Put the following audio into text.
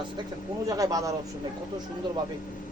আছে, দেখছেন কোনো জায়গায় বাঁধার অপশন নেই, কত সুন্দরভাবে।